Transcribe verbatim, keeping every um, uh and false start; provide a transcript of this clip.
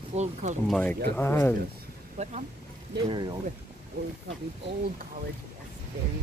Old college. Oh my God. What, Mom? Very old. Old college. Old college, yes. Very.